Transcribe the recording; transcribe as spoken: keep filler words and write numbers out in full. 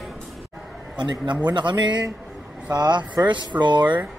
Panik na muna kami sa first floor.